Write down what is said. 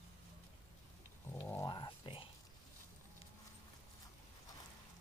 哇塞！